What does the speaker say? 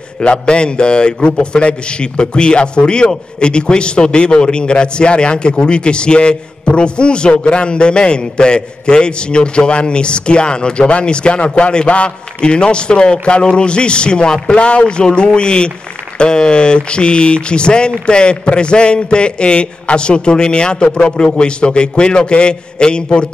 La band, il gruppo Flagship qui a Forio, e di questo devo ringraziare anche colui che si è profuso grandemente, che è il signor Giovanni Schiano. Giovanni Schiano, al quale va il nostro calorosissimo applauso. Lui ci sente, è presente e ha sottolineato proprio questo, che quello che è importante.